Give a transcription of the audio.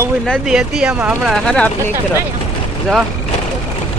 નદી હતી એમાં હમણાં હરાપ નીકળ્યો. જો.